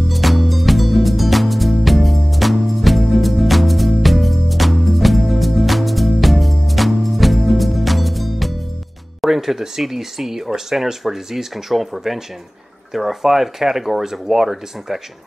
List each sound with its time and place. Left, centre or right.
0.1 s music: centre
9.2 s speech: centre